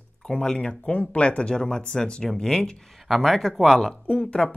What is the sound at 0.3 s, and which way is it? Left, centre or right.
Speech, centre.